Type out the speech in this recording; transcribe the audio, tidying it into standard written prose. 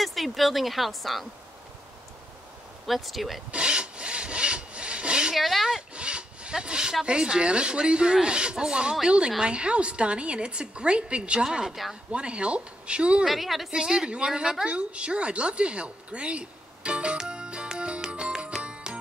Is the building a house song. Let's do it. Do you hear that? That's a shovel sound. Hey, Janice, what are you doing? Oh, I'm building my house, Donnie, and it's a great big job. Want to help? Sure. Ready how to sing it? Hey, Stephen, you want to help too? Sure, I'd love to help. Great.